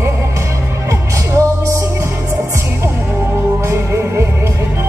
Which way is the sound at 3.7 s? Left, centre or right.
Right.